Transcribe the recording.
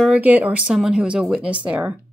Surrogate or someone who is a witness there.